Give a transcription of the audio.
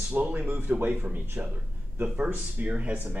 Slowly moved away from each other. The first sphere has a